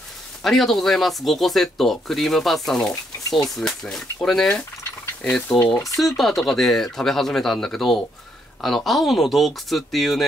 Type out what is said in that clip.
ありがとうございます。5個セット。クリームパスタのソースですね。これね、スーパーとかで食べ始めたんだけど、青の洞窟っていうね、